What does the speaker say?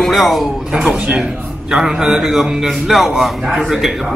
用料挺走心，加上它的这个料啊，就是给的不。